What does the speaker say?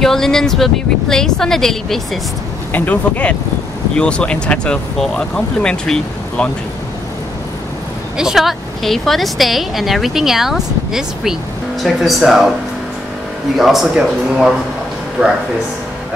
Your linens will be replaced on a daily basis. And don't forget, you also entitled for a complimentary laundry. In short, pay for the stay and everything else is free. Check this out. You also get warm breakfast.